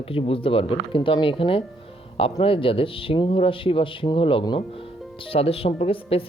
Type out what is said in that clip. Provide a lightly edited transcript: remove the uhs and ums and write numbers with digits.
কিছু বুঝতে পারবেন। কিন্তু আমি এখানে আপনাদের যাদের সিংহ রাশি বা সিংহ লগ্ন তাদের সম্পর্কে।